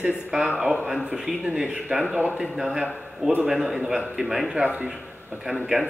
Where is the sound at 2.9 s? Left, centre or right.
Centre.